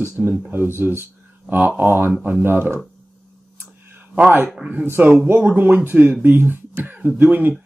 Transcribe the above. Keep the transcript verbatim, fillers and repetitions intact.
System imposes uh, on another. All right, so what we're going to be doing.